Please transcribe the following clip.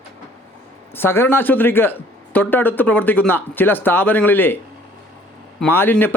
സഹകരണാശുപത്രിക്ക് തൊട്ടടുത്ത് പ്രവർത്തിക്കുന്ന ചില സ്ഥാപനങ്ങളിലെ മാലിന്യ.